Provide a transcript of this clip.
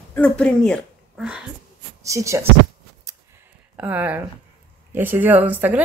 Например, сейчас. Я сидела в Инстаграме.